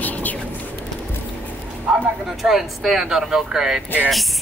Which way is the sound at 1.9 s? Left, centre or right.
Centre.